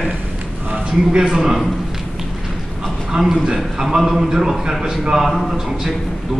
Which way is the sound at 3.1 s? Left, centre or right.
Right.